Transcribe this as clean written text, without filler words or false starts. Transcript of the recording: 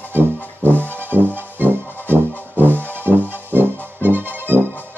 (no speech)